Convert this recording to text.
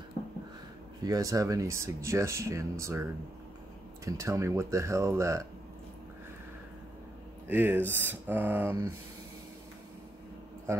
If you guys have any suggestions or can tell me what the hell that is, I